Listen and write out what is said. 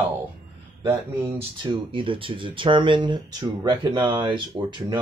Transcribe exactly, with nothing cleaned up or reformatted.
That means to either to determine, to recognize, or to know.